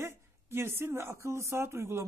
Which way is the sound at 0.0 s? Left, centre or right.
Right.